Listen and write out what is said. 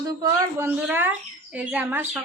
দুপুর বন্ধুরা, এই যে আমার।